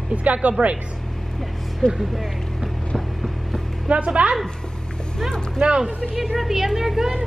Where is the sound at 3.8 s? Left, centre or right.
Right.